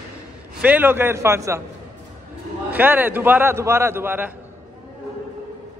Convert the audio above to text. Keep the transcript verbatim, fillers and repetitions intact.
Fail हो गए इरफान साहब। खैर है, दोबारा दोबारा दोबारा।